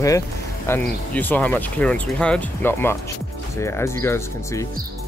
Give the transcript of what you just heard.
Here, and you saw how much clearance we had, not much. So yeah, as you guys can see,